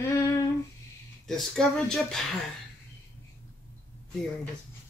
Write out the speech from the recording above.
Discover Japan. You can read this.